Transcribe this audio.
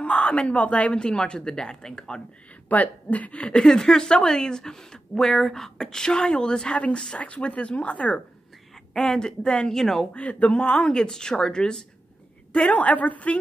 Mom involved. I haven't seen much of the dad, thank God. But there's some of these where a child is having sex with his mother. And then, you know, the mom gets charges. They don't ever think